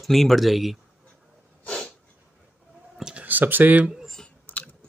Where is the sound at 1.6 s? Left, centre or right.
Left.